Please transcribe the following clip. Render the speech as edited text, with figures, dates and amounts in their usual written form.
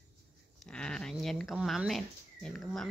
Nhìn con mắm này, nhìn con mắm.